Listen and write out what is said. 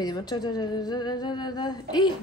Vidimo. I.